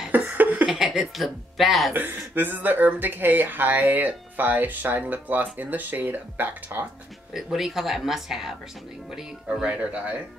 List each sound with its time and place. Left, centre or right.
0.1 s a sound: right
0.7 s speech: centre
2.0 s speech: right
7.5 s speech: centre
9.5 s speech: right